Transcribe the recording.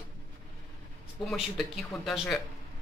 С помощью таких вот даже.